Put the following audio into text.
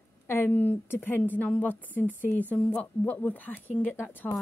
Depending on what's in season, what we're packing at that time.